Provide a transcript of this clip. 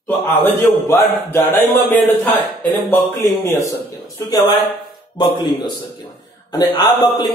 તો હવે જે ઉભા જાડાઈમાં બેન્ડ થાય એને બકલિંગની અસર કહેવાય. શું કહેવાય? બકલિંગ અસર કહેવાય. અને આ બકલિંગ